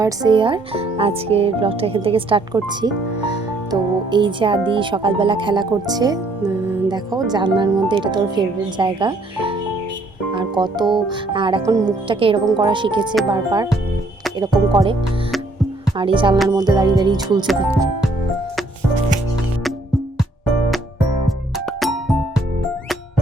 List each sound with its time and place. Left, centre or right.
0.0 s speech: centre
13.2 s music: centre
16.0 s speech: right
16.5 s music: centre
21.7 s music: centre